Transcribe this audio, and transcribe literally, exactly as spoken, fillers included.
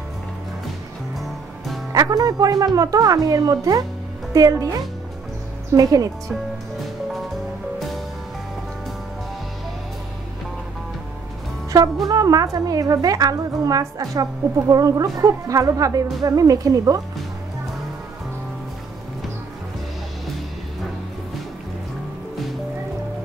এখন আমি পরিমাণ মতো আমি এর মধ্যে তেল দিয়ে মেখে নিচ্ছি। সবগুলো মাছ আমি এইভাবে আলু এবং মাছ আর সব উপকরণগুলো খুব ভালোভাবে এভাবে আমি মেখে নিব।